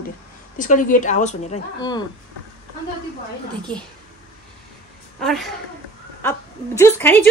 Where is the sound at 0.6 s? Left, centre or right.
Left.